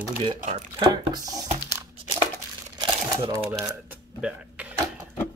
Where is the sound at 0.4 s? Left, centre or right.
Right.